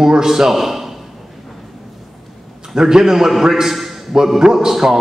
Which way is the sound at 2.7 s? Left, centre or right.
Centre.